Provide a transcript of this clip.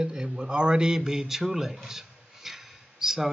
It will already be too late. So